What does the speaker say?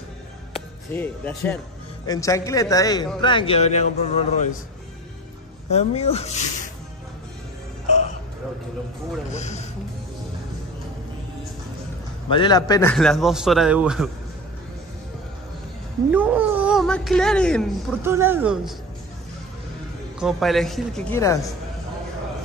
Sí, de ayer. En chancleta, ahí. Tranqui venía a comprar un Rolls Royce. Amigo. No, qué locura, güey. Valió la pena las 2 horas de Uber. No, McLaren, por todos lados. Como para elegir el que quieras.